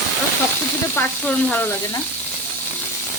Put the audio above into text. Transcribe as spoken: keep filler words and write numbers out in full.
আর সব কিছুতে পাঁচফোড়ন ভালো লাগে না।